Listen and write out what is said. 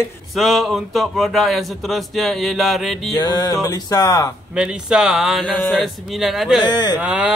So untuk produk yang seterusnya ialah ready untuk Melissa. Melissa. Nak saiz 9 ada. Boleh.